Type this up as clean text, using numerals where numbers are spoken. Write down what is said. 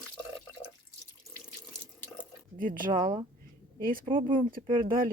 Віджала. І спробуємо тепер далі.